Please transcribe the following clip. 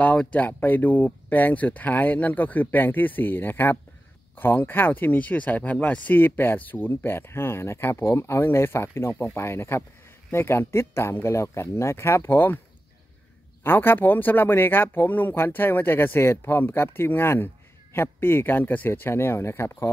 เราจะไปดูแปลงสุดท้ายนั่นก็คือแปลงที่ 4 นะครับ ของข้าวที่มีชื่อสายพันธุ์ว่า C8085 นะครับผมเอาอย่างไรฝากพี่น้องปองไปนะครับ ในการติดตามกันแล้วกันนะครับผม เอาครับผมสำหรับวันนี้ครับ ผมหนุ่มขวัญชัยหัวใจเกษตรพร้อมกับทีมงานแฮปปี้การเกษตรชาแนลนะครับขอ